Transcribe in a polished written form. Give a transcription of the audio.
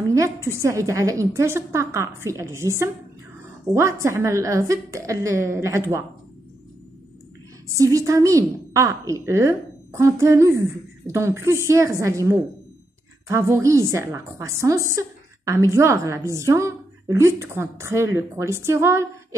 الفيتامينات تساعد على إنتاج الطاقة في الجسم وتعمل ضد العدوى. Ces vitamines A et E contenues dans plusieurs aliments favorisent la croissance, améliorent la vision, luttent contre le cholestérol.